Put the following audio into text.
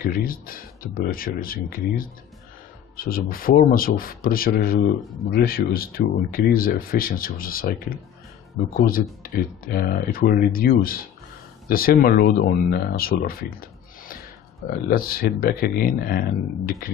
Increased, temperature is increased. So the performance of pressure ratio is to increase the efficiency of the cycle, because it will reduce the thermal load on solar field. Let's head back again and decrease.